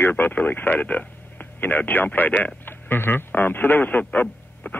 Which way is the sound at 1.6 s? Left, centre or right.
Left.